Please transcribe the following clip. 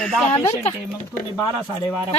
10 patient आहे, मग तुम्ही 12 12:30.